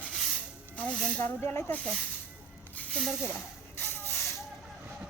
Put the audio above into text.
আরেকজন ঝাড়ু দিয়ে লাইতেছে সুন্দর করে।